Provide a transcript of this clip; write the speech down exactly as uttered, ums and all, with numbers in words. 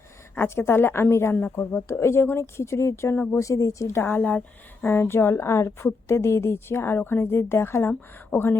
আজকে তাহলে আমি রান্না করব। তো এই যে ওখানে খিচুড়ির জন্য বসিয়ে দিয়েছি, ডাল আর জল আর ফুটতে দিয়ে দিয়েছি। আর ওখানে যে দেখালাম ওখানে।